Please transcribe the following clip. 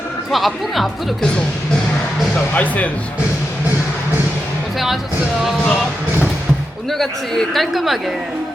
저 아프긴 아프죠, 계속. 일단 아이스 해야지. 고생하셨어요. 오늘같이 깔끔하게.